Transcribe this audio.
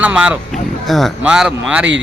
മാറും. മാറും, മാറി.